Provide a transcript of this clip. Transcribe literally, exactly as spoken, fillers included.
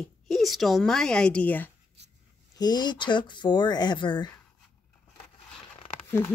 He stole my idea. He took forever.